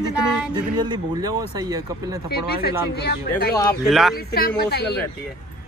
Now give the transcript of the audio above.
जितनी जल्दी भूल जाओ वो सही है। कपिल ने थप्पड़ मार के लाल कर दिया। देख लो, आपके लिए इतनी इमोशनल रहती है।